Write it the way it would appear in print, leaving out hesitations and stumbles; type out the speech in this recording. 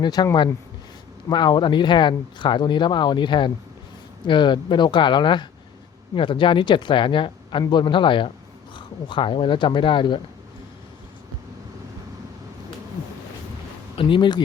ช่างมัน มาเอาอันนี้แทน ขายตัวนี้แล้วมาเอาอันนี้แทน เออ เป็นโอกาสแล้วนะ เนี่ยสัญญานี้700,000เนี่ย อันบนมันเท่าไหร่อ่ะ ขายไว้แล้วจำไม่ได้ด้วย อันนี้ไม่กี่